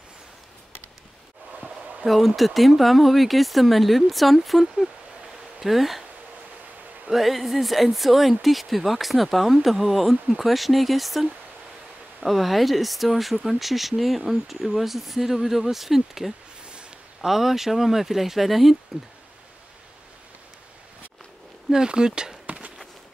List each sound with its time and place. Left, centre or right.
2.0 s speech: centre
7.1 s speech: centre
21.6 s speech: centre